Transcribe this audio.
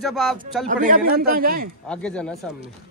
जब आप चल पड़ेंगे ना, अभी हम कहाँ जाएं? आगे जाना सामने।